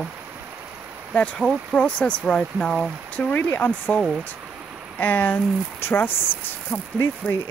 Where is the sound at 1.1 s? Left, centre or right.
Left.